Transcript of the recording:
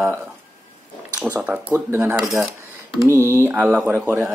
Usah takut dengan harga mie ala Korea-Korea.